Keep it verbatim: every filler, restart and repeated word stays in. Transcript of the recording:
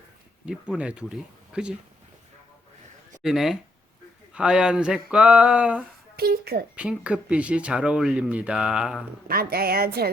이쁘네 둘이. 그지? 네. 하얀색과 핑크. 핑크빛이 잘 어울립니다. 맞아요. 저는.